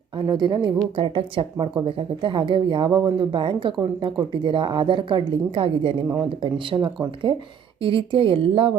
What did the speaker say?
ಅನ್ನೋದನ್ನು ನೀವು ಕರೆಕ್ಟಾಗಿ ಚೆಕ್ ಮಾಡ್ಕೋಬೇಕಾಗುತ್ತೆ. ಹಾಗೆ ಯಾವ ಒಂದು ಬ್ಯಾಂಕ್ ಅಕೌಂಟ್ನ ಕೊಟ್ಟಿದ್ದೀರಾ, ಆಧಾರ್ ಕಾರ್ಡ್ ಲಿಂಕ್ ಆಗಿದೆಯಾ ನಿಮ್ಮ ಒಂದು ಪೆನ್ಷನ್ ಅಕೌಂಟ್ಗೆ, ಈ ರೀತಿಯ ಎಲ್ಲ.